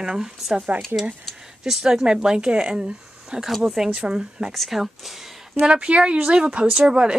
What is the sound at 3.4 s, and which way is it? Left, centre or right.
Speech, centre.